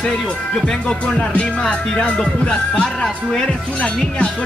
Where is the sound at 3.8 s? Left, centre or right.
Left.